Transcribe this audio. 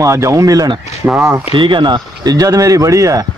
आज जाऊँ मिलन। हाँ। ठीक है ना, इज्जत मेरी बड़ी है।